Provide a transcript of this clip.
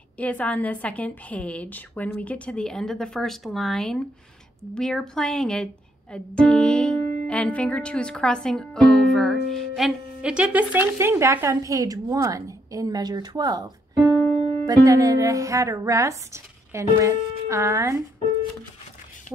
Is on the second page. When we get to the end of the first line, we are playing a D and finger two is crossing over. And it did the same thing back on page 1 in measure 12. But then it had a rest and went on.